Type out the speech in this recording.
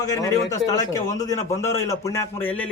ನಡೆಯುವಂತ ಸ್ಥಳಕ್ಕೆ ಒಂದು ದಿನ ಬಂದವರು ಇಲ್ಲ ಪುಣ್ಯಾತ್ಮರು. ಎಲ್ಲೆಲ್ಲಿ.